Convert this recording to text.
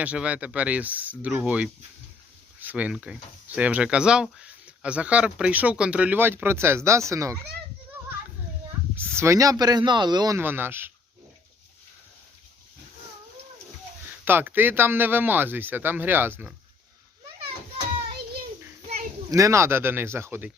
Живе тепер із другою свинкою. Це я вже казав. А Захар прийшов контролювати процес, да, синок? Свиня перегнали, он вона ж. Так, ти там не вимазуйся, там грязно. Не треба до них заходити.